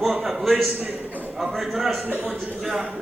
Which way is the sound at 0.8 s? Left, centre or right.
Right.